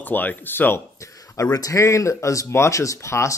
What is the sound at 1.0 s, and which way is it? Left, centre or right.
Speech, left.